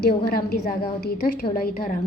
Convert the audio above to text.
देवघरामध्ये जागा होती, इथंच ठेवला. इथं.